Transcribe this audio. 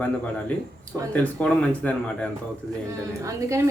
ఇబ్బంది పడాలి. సో తెలుసుకోవడం మంచిది అనమాట, ఎంత అవుతుంది ఏంటనేది. అందుకని.